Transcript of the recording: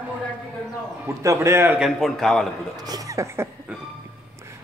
పుట్టప్పుడే వాళ్ళకి 10 పౌండ్ కావాలి ఇప్పుడు.